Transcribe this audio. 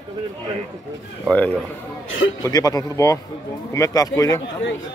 Olha aí, ó. Bom dia, patrão, tudo bom? Como é que tá as coisas?